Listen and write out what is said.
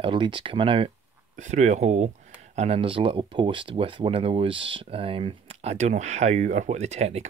Our lead's coming out through a hole, and then there's a little post with one of those, I don't know how or what the technical